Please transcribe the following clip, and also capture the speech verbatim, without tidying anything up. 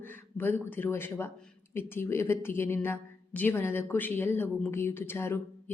ಬದುಕುತ್ತಿರುವ ಶವ. ಇವತ್ತಿಗೆ ನಿನ್ನ ಜೀವನದ ಖುಷಿ ಎಲ್ಲವೂ ಮುಗಿಯಿತು ಚಾರು.